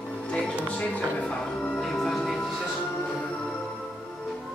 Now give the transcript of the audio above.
1970 is mijn vader. Nee, mijn vader is 1960 geboren.